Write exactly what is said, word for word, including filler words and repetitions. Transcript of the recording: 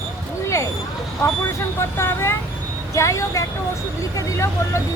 বুঝলে, অপারেশন করতে হবে। যাই হোক, একটা ওষুধ লিখে দিল, বললো।